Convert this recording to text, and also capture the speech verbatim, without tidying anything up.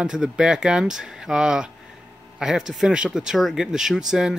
Onto the back end, uh, I have to finish up the turret, getting the chutes in.